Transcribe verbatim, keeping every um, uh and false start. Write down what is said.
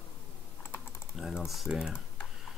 I don't see.